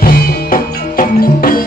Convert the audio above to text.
(no speech)